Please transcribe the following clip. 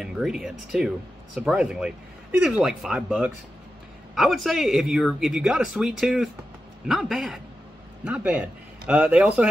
Ingredients too, surprisingly. I think these were like $5. I would say if you got a sweet tooth, not bad. Not bad. They also